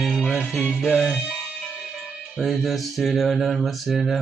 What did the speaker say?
When he die,